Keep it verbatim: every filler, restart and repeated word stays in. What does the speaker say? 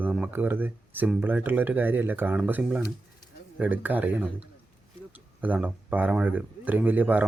നമുക്ക് വെറുതെ സിമ്പിളായിട്ടുള്ളൊരു കാര്യമല്ല, കാണുമ്പോൾ സിമ്പിളാണ്, എടുക്കാൻ അറിയണത്. അതാണ്ടോ പാറമഴുക്, ഇത്രയും വലിയ പാറ.